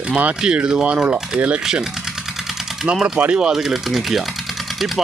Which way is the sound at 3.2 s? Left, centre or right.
Centre.